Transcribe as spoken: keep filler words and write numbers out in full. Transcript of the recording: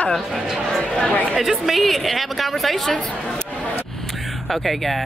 And just me and having conversations. Okay, guys.